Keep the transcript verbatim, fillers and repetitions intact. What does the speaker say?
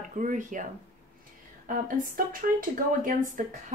Grew here. Um, and stop trying to go against the